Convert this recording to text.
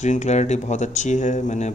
Screen clarity बहुत अच्छी है। मैंने।